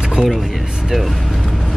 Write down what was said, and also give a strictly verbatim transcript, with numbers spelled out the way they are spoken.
It's cold out here still.